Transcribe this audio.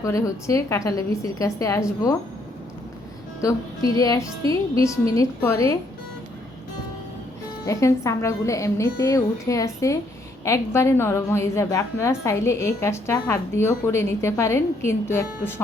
পরে হচ্ছে কাঁঠালের বিচির কাছে আসব। তো ফিরে আসছি 20 মিনিট পরে। দেখেন চামড়াগুলো এমনিতে উঠে আসে, একবারে নরম হয়ে যাবে। আপনারা চাইলে এই কাজটা হাত দিয়েও করে নিতে পারেন, কিন্তু একটু।